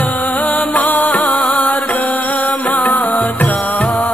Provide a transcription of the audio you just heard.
માર્ગમાં.